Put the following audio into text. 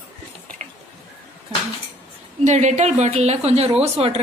இந்த டெட்டால் பாட்டிலில் கொஞ்சம் ரோஸ் வாட்டர்.